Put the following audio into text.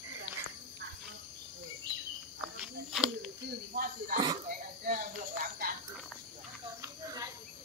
ซื้อนี่พ่อซื้อได้แต่เบื้องหลังการซื้อ